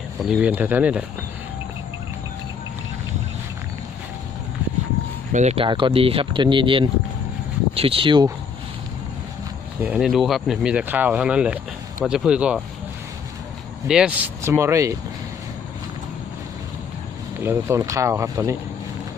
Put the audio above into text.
บริเวณแถวๆนี้แหละ บรรยากาศก็ดีครับจนเย็นๆชิวๆนี่อันนี้ดูครับนี่มีแต่ข้าวทั้งนั้นแหละวัชพืชก็ เดสมอเร่ แล้วต้นข้าวครับตอนนี้